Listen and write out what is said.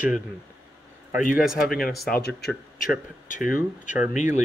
Are you guys having a nostalgic trip too? Charmeleon.